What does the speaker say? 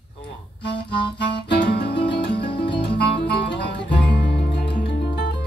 Come on. Where's the bow?